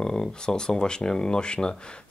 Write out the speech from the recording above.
są właśnie nośne.